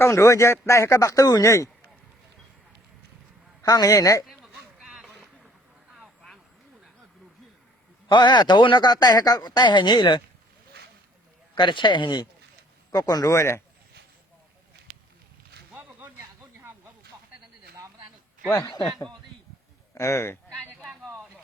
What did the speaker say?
Con đuôi chứ, đây các bác tư nhỉ. Hăng nhỉ đấy. Thôi, hả, tủ nó có tay, có tay hay nhỉเลย Có chẹ hay nhỉ. Có con ruồi này. Quên. Ừ.